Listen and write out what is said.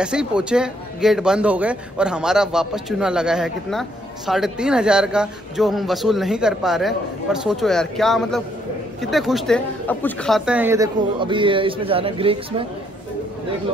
ऐसे ही पहुँचे, गेट बंद हो गए और हमारा वापस चूना लगा है कितना, 3500 का, जो हम वसूल नहीं कर पा रहे हैं। पर सोचो यार क्या मतलब कितने खुश थे। अब कुछ खाते हैं, ये देखो अभी इसमें जाना है ग्रीक्स में, देख लो।